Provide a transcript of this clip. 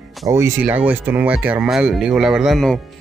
Uy, si le hago esto no voy a quedar mal. Digo, la verdad no.